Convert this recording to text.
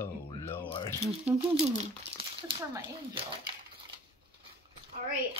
Oh, Lord. That's for my angel. All right.